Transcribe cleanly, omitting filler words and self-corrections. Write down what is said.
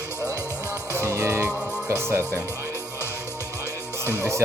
цієї касети. 70.